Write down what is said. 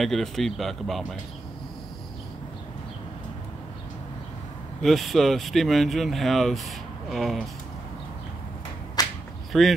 Negative feedback about me. This steam engine has 3